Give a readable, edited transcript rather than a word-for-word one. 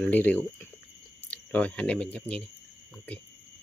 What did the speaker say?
Ly rượu. Rồi anh em mình nhấp nhi này. Ok.